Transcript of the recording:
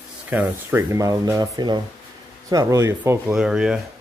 Just kind of straighten them out enough, you know. It's not really a focal area.